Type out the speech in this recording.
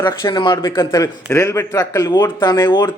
ರಕ್ಷಣೆ ಮಾಡ್ಬೇಕಂತ ರೈಲ್ವೆ ಟ್ರ್ಯಾಕಲ್ಲಿ ಓಡ್ತಾನೆ.